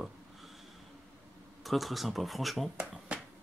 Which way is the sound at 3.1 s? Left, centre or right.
Centre.